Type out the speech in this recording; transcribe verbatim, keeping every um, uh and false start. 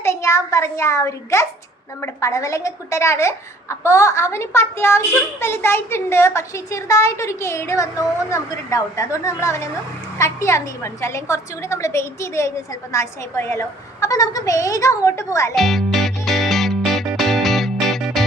ഞാൻ പറഞ്ഞ ആ ഒരു ഗസ്റ്റ് നമ്മുടെ പടവലങ്ങക്കുട്ടനാണ്. അപ്പോൾ അവനിപ്പോൾ അത്യാവശ്യം വലുതായിട്ടുണ്ട്, പക്ഷേ ചെറുതായിട്ടൊരു കേട് വന്നോന്ന് നമുക്കൊരു ഡൗട്ട്. അതുകൊണ്ട് നമ്മൾ അവനൊന്ന് കട്ട് ചെയ്യാൻ തീരുമാനിച്ചു. അല്ലെങ്കിൽ കുറച്ചുകൂടി നമ്മൾ വെയിറ്റ് ചെയ്ത് കഴിഞ്ഞാൽ ചിലപ്പോൾ നാശമായി പോയാലോ. അപ്പോൾ നമുക്ക് വേഗം അങ്ങോട്ട് പോവാം അല്ലേ?